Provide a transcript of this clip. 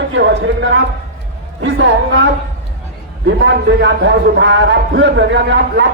ไม่เกี่ยวกับชิงนะครับ ที่สองครับ พี่ม่อนในงานพรสุภาครับ เพื่อนเหมือนกันครับรับ